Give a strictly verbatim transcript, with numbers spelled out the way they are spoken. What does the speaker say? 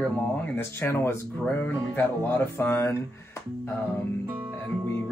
Long, and this channel has grown, and we've had a lot of fun. Um, and we